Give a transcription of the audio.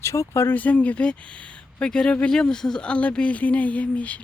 Çok var üzüm gibi. Ve görebiliyor musunuz? Alabildiğine yemyeşil.